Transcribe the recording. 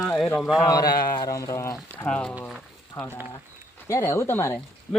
એ રામ રામ. રામ રામ. હા હા. ક્યારે આવું તમારે? મેં.